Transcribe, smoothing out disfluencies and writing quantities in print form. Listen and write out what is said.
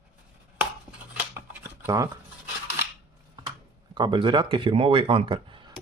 Так. Кабель зарядки фірмовий Anker.